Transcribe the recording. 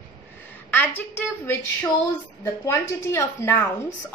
Adjective which shows the quantity of nouns.